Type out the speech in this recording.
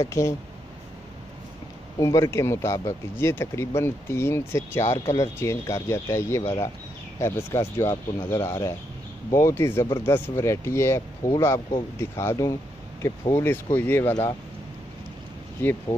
रखें उम्र के मुताबिक ये तकरीबन 3 से 4 कलर चेंज कर जाता है। ये वाला हिबिस्कस जो आपको नज़र आ रहा है बहुत ही ज़बरदस्त वैरायटी है। फूल आपको दिखा दूं कि फूल इसको ये वाला, ये फूल।